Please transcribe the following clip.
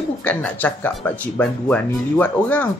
Bukan nak cakap Pakcik Banduan ni liwat orang.